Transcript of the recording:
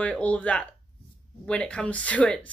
All of that when it comes to it.